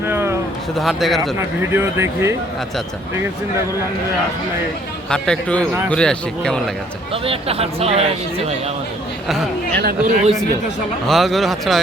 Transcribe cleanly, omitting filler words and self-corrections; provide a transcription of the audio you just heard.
শুধু হাট দেখার জন্য? আপনার ভিডিও দেখি। আচ্ছা আচ্ছা। দেখে চিন্তা করলাম যে আসলে হাটটা একটু ঘুরে আসি, কেমন লাগে। আচ্ছা। তবে একটা হাত ছাড়া হয়ে গেছে ভাই আমাদের, এলা গরু হয়েছিল। হ্যাঁ, গরু হাত ছাড়া।